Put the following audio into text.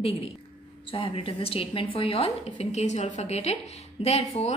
degree. So I have written the statement for you all if in case you all forget it. Therefore,